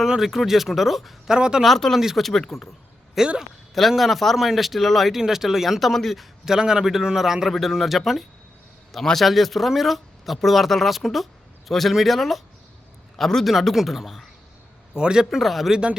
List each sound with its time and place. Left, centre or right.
0.0 s speech: centre
1.3 s a man's voice: centre
1.6 s speech: centre
2.0 s a man's voice: centre
2.2 s speech: centre
3.2 s speech: centre
6.4 s a man's voice: centre